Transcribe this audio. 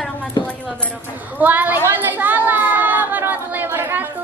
Warahmatullahi wabarakatuh. Waalaikumsalam warahmatullahi wabarakatuh.